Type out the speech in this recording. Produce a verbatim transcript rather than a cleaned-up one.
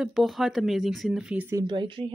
बहुत अमेजिंग सी नफीस सी एम्ब्रॉयडरी।